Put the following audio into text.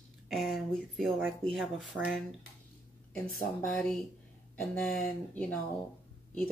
And we feel like we have a friend in somebody, and then, you know, either